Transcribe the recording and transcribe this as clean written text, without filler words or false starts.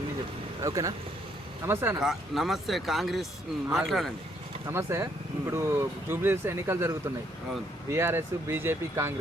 ఓకేనా? నమస్తే అన్న. నమస్తే కాంగ్రెస్, మాట్లాడండి. నమస్తే. ఇప్పుడు జూబ్లీహిల్స్ ఎన్నికలు జరుగుతున్నాయి. అవును. BRS, BJP, Congress.